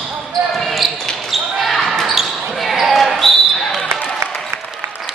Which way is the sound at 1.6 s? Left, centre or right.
Centre.